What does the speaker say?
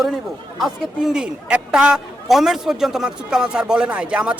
নিব আজকে 3 দিন একটা কমেন্টস পর্যন্ত মাকসুদ কামাল স্যার বলে নাই যে আমার।